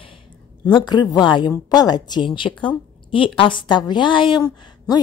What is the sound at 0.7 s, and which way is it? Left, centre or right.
A woman's voice, centre.